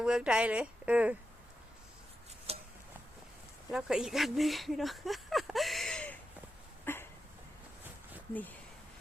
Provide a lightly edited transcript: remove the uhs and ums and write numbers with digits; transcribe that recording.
เมืองไทยเลย เออ แล้วก็อีกอันหนึงพี่น้อง นี่